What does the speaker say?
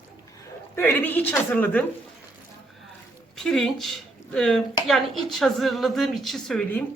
Böyle bir iç hazırladım. Pirinç, yani iç hazırladığım içi söyleyeyim.